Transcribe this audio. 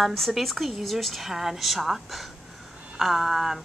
So basically users can shop,